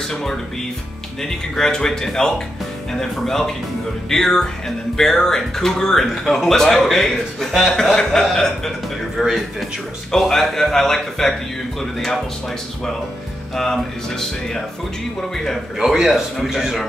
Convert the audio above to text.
Similar to beef. And then you can graduate to elk, and then from elk you can go to deer, and then bear and cougar, and let's go, Dave. You're very adventurous. Oh, I like the fact that you included the apple slice as well. Is this a Fuji? What do we have here? Oh yes, Fujis are